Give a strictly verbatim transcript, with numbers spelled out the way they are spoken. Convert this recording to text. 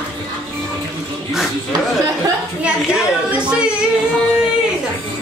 We have that on the scene.